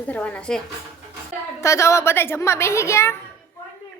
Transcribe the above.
કરવાના છે. તો જો બધા જમવા બેસી ગયા.